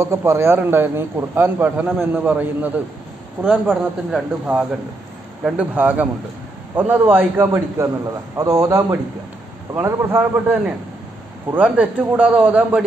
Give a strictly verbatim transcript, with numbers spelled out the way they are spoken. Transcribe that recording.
ഒക്കെ പറയാറുണ്ടായിരുന്നു, ഈ ഖുർആൻ പഠനം എന്ന് പറയുന്നത്, ഖുർആൻ പഠനത്തിന് രണ്ട് ഭാഗമുണ്ട്, രണ്ട് ഭാഗമുണ്ട്. ഒന്നത് വായിക്കാൻ പഠിക്കുക എന്നുള്ളതാണ്, അത് ഓതാൻ പഠിക്കുക, അത് വളരെ പ്രധാനപ്പെട്ട തന്നെയാണ്. ഖുർആൻ തെറ്റുകൂടാതെ ഓതാൻ പഠി.